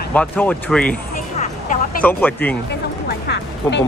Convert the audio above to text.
Bottle Tree ใช่ค่ะ แต่ว่าเป็น ทรงขวดจริง เป็นทรงขวดค่ะ ผม